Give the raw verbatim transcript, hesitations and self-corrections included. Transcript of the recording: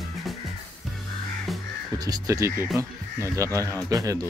कुछ इस तरीके का नज़ारा यहाँ का है दोस्तों।